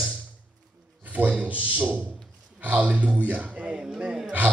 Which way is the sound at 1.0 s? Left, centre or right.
Right.